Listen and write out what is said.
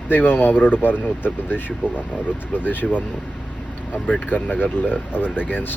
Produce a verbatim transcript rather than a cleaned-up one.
ദൈവം അവരോട് പറഞ്ഞു ഉത്തർപ്രദേശിൽ പോകാൻ. അവർ ഉത്തർപ്രദേശിൽ വന്നു. അംബേദ്കർ നഗറിൽ അവരുടെ അഗേൻസ്റ്റ്.